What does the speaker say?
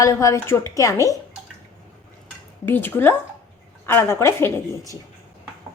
ভালোভাবে চটকে আমি বীজগুলো আলাদা করে ফেলে দিয়েছি।